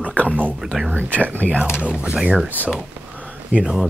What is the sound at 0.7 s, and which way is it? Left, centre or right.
Speech, centre.